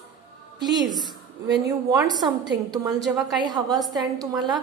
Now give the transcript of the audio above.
Please, when you want something, तुम्हाला जेव्हा काही हवं असते आणि तुम्हाला.